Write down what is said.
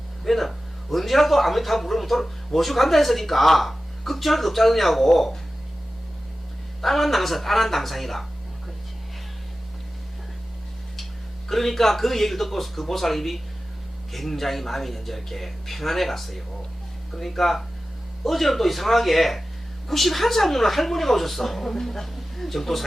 왜냐 언제라도 아미타불 부르면 모시고 간다 했으니까 걱정할 거 없잖냐고. 딴한 당상, 딴한 당상이라. 그렇지. 그러니까 그 얘기를 듣고 그 보살님이 굉장히 마음이 이제 이렇게 평안해 갔어요. 그러니까 어제는 또 이상하게 91살 먹는 할머니가 오셨어. 정토사.